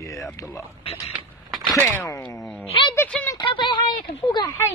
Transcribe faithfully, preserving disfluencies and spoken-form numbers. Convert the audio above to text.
عبد الله. حيدت من كبيها هيك فوقها حي.